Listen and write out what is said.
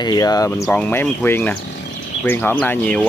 Thì mình còn mấy em khuyên nè, khuyên hôm nay nhiều.